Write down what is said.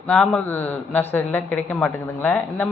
Normal நர்சரியில் கிடைக்க மாட்டேங்குதுங்களே. இந்த.